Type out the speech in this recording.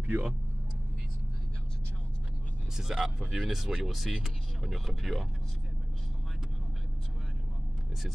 Computer. This is the app for viewing. This is what you will see on your computer. This is